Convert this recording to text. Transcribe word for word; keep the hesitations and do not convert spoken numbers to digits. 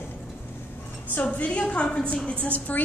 So video conferencing, it's a free